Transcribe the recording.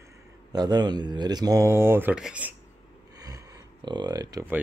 The other one is very small suitcase. All right, bye.